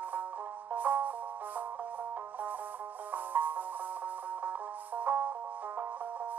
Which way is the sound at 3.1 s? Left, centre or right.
Right.